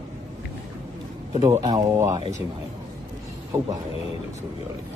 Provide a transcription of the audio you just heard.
တော်တော်အံ့ဩသွားအဲ့ချိန်မှာဟုတ်ပါတယ်လို့ဆိုပြီးတော့လေ။